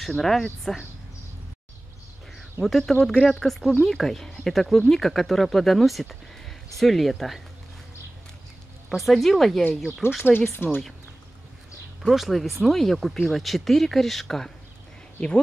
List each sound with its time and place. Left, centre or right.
0.0 s speech: centre
2.6 s speech: centre
8.8 s speech: centre
10.5 s speech: left
12.0 s speech: centre
15.1 s speech: left